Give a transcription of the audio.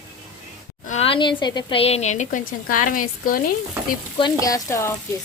Onions అయితే fry అయినాయండి. కొంచెం కారం వేసుకొని తిప్పుకొని gas stove off చేసుకో.